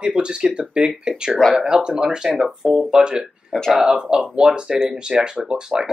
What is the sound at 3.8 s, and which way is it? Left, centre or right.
Speech, centre.